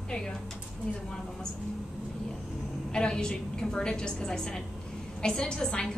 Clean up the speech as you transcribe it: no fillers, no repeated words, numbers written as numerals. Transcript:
There you go. Neither one of them was a PDF. I don't usually convert it just because I sent it to the sign.